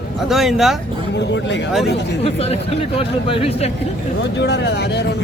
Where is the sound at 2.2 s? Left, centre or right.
Left.